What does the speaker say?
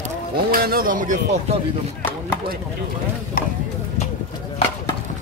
One way or another, I'm gonna get fucked up. Either one of you guys gonna.